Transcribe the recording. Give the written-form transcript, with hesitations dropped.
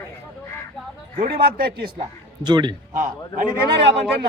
जोडी मागतायत 30ला. जोडी. हा, आणि देणार आहे आपण त्यांना.